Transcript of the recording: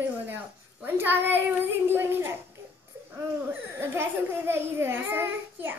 Everyone out. One time I was in the passing play that you the last time? Yeah.